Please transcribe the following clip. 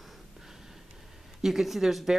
You can see there's very